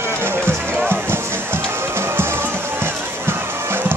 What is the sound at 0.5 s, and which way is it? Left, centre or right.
Music, right.